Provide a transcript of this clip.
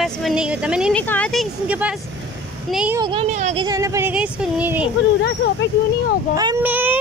पास वो नहीं होता। मैंने इन्हें कहा था इसके पास नहीं होगा, मैं आगे जाना पड़ेगा, ये सुन नहीं रही। फलूदा शॉप है, क्यों नहीं होगा? और मैं।